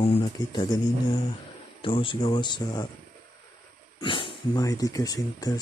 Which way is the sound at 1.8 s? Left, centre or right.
Left.